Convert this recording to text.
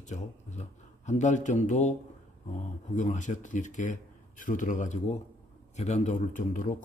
그래서 한 달 정도 복용을 하셨더니 이렇게 줄어들어 가지고 계단도 오를 정도로.